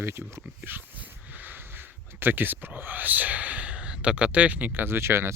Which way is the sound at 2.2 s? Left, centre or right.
Right.